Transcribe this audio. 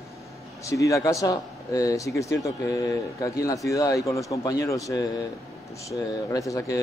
Sin ir a casa, sí que es cierto que aquí en la ciudad y con los compañeros, pues, gracias a que